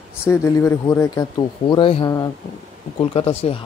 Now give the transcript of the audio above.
से डिलीवरी हो रहा है क्या, तो हो रहे हैं कोलकाता से।